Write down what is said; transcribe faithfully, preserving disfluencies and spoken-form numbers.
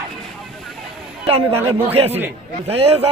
আমি বাঘের মুখে আছি।